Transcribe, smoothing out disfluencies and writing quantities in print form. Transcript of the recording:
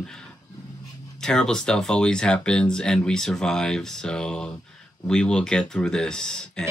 Terrible stuff always happens and we survive, so we will get through this.